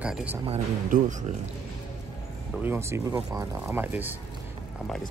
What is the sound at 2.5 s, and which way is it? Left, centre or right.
Speech, centre.